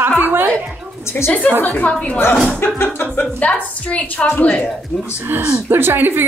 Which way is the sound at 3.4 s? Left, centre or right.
Left.